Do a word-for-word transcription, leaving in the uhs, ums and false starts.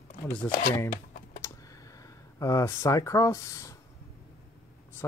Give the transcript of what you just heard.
What is this game? Uh, Cycross?